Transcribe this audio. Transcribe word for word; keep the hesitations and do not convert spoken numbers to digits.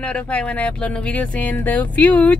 Notified when I upload new videos in the future.